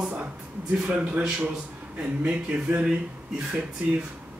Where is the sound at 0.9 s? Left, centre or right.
Right.